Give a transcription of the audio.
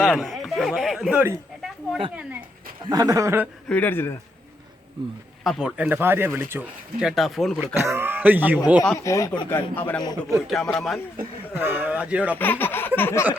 എന്തോടി video അടിച്ചിട്ട്. അപ്പോൾ എന്റെ ഭാര്യ വിളിച്ചു, ചേട്ടാ ഫോൺ കൊടുക്കാൻ. ആ ഫോൺ കൊടുക്കാൻ അവൻ അങ്ങോട്ട് പോയി. ക്യാമറമാൻ അജയോടൊപ്പം.